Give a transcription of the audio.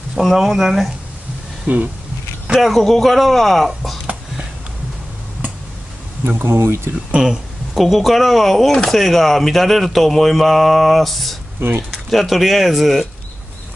そんなもんだね。うん。じゃあここからは、なんかもう浮いてる。うん。ここからは音声が乱れると思います。はい。じゃあとりあえず。